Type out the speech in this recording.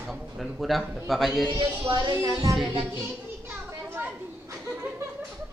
Kamu dah lupa dah lepas raya ni. Suara Nana CVT.